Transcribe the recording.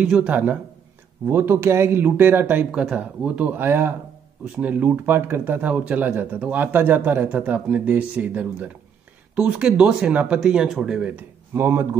जो था ना, वो तो क्या है कि लुटेरा टाइप का था, वो तो आया, उसने लूटपाट करता था और चला जाता था, वो आता जाता रहता था अपने देश से इधर उधर। तो उसके दो सेनापति यहाँ छोड़े हुए थे मोहम्मद।